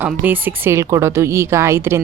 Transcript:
Basics ಹೇಳ್ಕೊಡೋದು. ಈಗ 5ರಿಂದ.